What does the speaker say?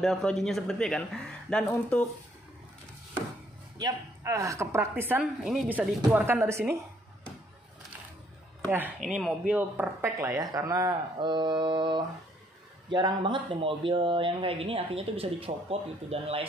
Ada projinya seperti kan. Dan untuk yap, kepraktisan ini bisa dikeluarkan dari sini. Ya, ini mobil perfect lah ya, karena jarang banget nih mobil yang kayak gini akhirnya tuh bisa dicopot gitu dan.